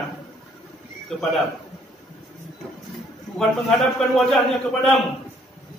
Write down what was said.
Kepadamu. Tuhan menghadapkan wajah-Nya kepadamu.